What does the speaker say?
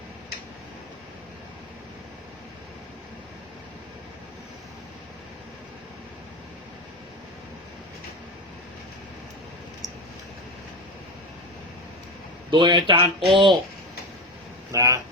โดยอาจารย์โอ นะ